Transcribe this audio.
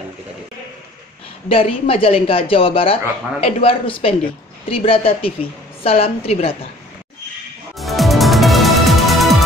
Dari Majalengka, Jawa Barat, Edward Ruspendi, Tribrata TV. Salam Tribrata.